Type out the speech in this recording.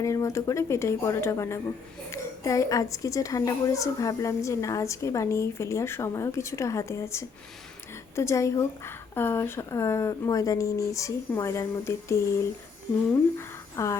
মতো করে পেটাই পরোটা বানাবো। তাই আজকে যে ঠান্ডা পড়েছে ভাবলাম যে না, আজকে বানিয়েই ফেলি, আর সময়ও কিছুটা হাতে আছে। তো যাই হোক, ময়দা নিয়ে নিয়েছি। ময়দার মধ্যে তেল, নুন আর